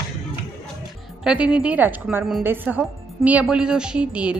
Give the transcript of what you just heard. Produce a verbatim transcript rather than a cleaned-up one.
प्रतिनिधी राजकुमार मुंडेसह मी अबोली Joshi, D L.